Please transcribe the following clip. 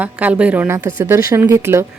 कालभैरवनाथाचं दर्शन घेतलं.